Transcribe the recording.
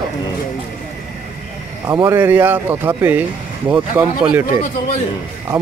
ଆମର ଏରିଆ ତଥାପି ବହୁତ କମ୍ ପଲ୍ୟୁଟେଡ୍।